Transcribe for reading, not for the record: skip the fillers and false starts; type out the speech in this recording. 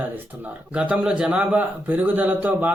ఆరాధిస్తున్నారు. గతంలో జనాభా పెరుగుదలతో.